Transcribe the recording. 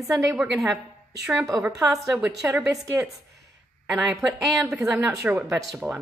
Sunday, we're gonna have shrimp over pasta with cheddar biscuits. And I put and because I'm not sure what vegetable I'm